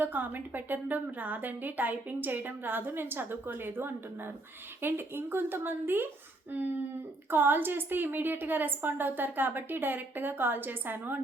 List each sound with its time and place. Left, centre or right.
0.0 s a woman's voice: right